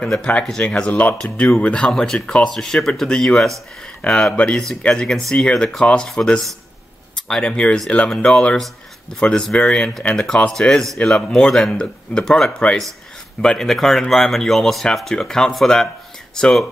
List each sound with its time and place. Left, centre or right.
0.1 s speech: centre